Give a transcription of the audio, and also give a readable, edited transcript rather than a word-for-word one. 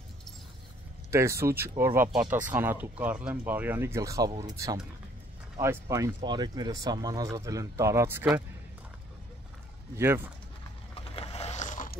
Տեսուչ օրվա պատասխանատու Կառլեն Բաղյանի գլխավորությամբ։ Այս պահին պարեկները սահմանազատել են տարածքը եւ։